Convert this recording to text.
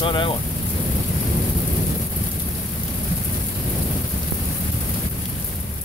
Try that one.